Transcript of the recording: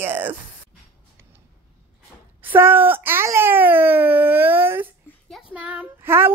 Yes. So, Alice. Yes, ma'am. How